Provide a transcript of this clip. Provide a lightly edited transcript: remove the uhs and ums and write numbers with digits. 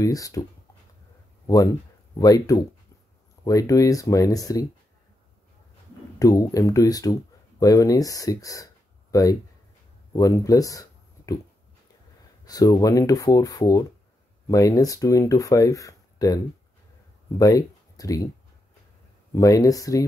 Is 2. 1, y2 is minus 3, 2, m2 is 2, y1 is 6 by 1 plus 2. So 1 into 4, 4, minus 2 into 5, 10 by 3, minus 3.